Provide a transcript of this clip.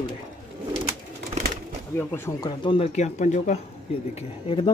अभी आपको शौक कराता हूँ अंदर की आँख पंजों का। ये देखिए एकदम।